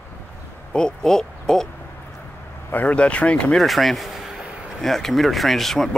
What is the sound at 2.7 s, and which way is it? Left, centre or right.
Speech, left.